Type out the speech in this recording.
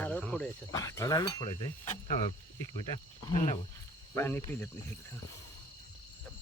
नारळ फोडायचं. नारळ फोडायचं आहे. थांबा एक मिनिट हा. पाणी पिलेत नाही.